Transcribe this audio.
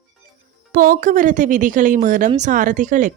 போக்குவரத்து விதிகளை மீறும் சாரதிகளுக்கு